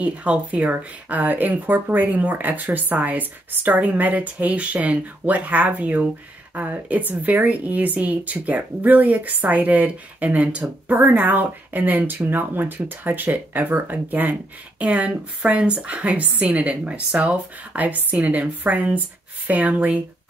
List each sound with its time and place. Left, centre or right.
0.0 s speech: centre